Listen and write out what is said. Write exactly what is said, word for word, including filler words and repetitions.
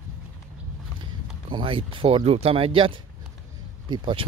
Akkor már itt fordultam egyet. Pipacs.